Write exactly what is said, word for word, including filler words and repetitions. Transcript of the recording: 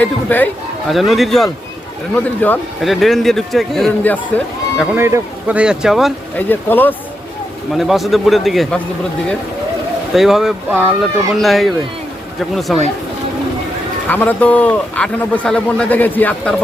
এইটুকুটাই। আচ্ছা, নদীর জল, এটা নদীর জল, এটা ড্রেন দিয়ে ঢুকছে কি? ড্রেন দিয়ে আসছে। এখন এটা কোথায় যাচ্ছে আবার? এই যে কলস, মানে বাসুদেবপুরের দিকে। বাসুদেবপুরের দিকে। তো এইভাবে আনলে তো বন্যা হয়ে যাবে যে কোনো সময়। আমরা তো আটানব্বই সালে বন্যা দেখেছি, আর তারপর।